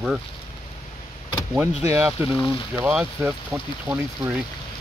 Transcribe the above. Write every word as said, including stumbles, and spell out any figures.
Wednesday afternoon, July fifth, twenty twenty-three.